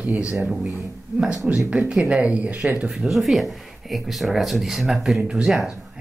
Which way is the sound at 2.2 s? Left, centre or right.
Right.